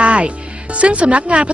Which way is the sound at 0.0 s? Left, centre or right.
Right.